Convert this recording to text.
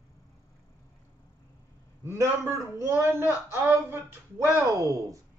Numbered 1 of 12.